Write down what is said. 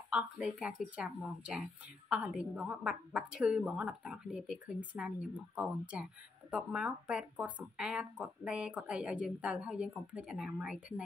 អស់ក្តីការឈឺចាប់ហ្មងចា អស់លីងហ្មង បាត់ឈឺហ្មងណាទាំងអស់គ្នា ពេលឃើញស្នាមញញឹមរបស់កូនចា។ បន្ទាប់មកពេទ្យគាត់សម្អាត គាត់ដេគាត់អីឲ្យយើងទៅ ហើយយើងកុំភ្លេចអនាម័យធ្មេញ។